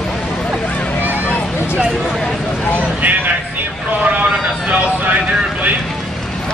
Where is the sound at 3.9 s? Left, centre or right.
Right.